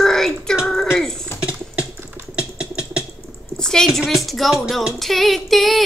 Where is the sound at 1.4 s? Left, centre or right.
Centre.